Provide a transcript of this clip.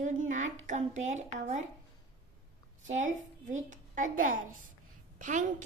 Should not compare ourselves with others. Thank you.